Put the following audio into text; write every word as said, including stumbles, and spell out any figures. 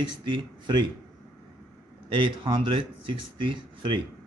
Sixty-three. Eight hundred sixty-three.